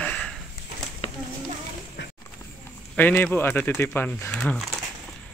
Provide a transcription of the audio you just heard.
Ini Bu, ada titipan.